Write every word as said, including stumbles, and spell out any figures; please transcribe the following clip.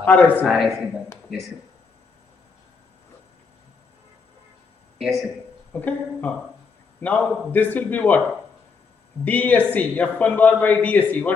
R I C. R I C bar. Yes, sir. Yes, sir. Okay. Huh. Now this will be what? D S C, F one bar by D S C. What?